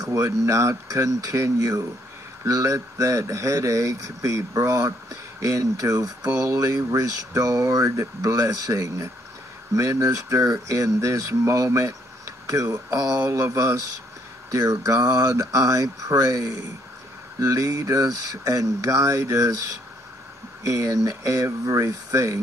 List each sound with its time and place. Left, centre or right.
0.0 s speech: right